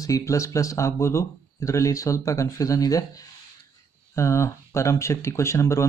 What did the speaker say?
C++ ಆಗ್ಬೋದು. ಇದರಲ್ಲಿ ಸ್ವಲ್ಪ ಕನ್ಫ್ಯೂಷನ್ ಇದೆ. ಪರಂ ಶಕ್ತಿ question number 1.